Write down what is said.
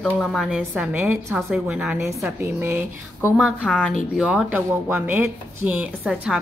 3လက်မနဲ့ဆက်မယ်၊ 6စိတ်ဝင်တာနဲ့ဆက်ပေးမယ်။ ကုန်းမခါကနေပြီးတော့တဝက်ဝက်မယ်၊ ရင်အဆက်ချ။